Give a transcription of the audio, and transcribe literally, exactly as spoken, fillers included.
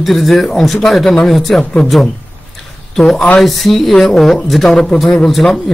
যে অংশটা, এটার নামই হচ্ছে অ্যাপ্রোচ জোন। তো আইসিএও, যেটা আমরা প্রথমে বলছিলাম।